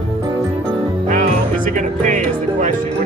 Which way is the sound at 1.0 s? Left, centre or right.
Right.